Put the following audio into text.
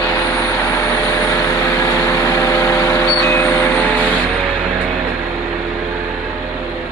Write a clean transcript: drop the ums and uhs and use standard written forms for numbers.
(no speech)